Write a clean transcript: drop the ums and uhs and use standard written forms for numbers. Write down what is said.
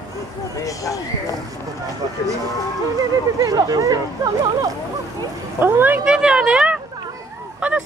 Oh, look, there they are there. Oh, they're